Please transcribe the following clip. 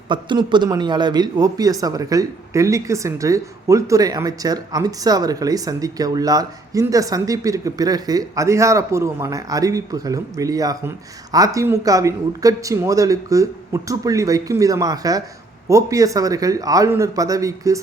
10:30 மணி அளவில் ஓபிஎஸ் அவர்கள் டெல்லிக்கு சென்று உள்துறை அமைச்சர் அமித்ஷா அவர்களை சந்திக்க உள்ளார். இந்த சந்திப்பிற்கு பிறகு அதிகாரப்பூர்வமான அறிவிப்புகளும் வெளியாகும். அதிமுகவின் உட்கட்சி மோதலுக்கு முற்றுப்புள்ளி வைக்கும் விதமாக ஓபிஎஸ் அவர்கள் ஆளுநர் பதவிக்கு.